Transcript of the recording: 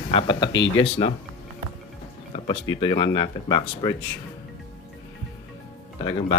Apat na cages, no? Tapos dito yung ano natin, box perch. Talagang